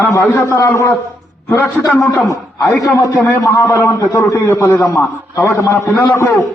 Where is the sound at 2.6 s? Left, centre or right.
Left.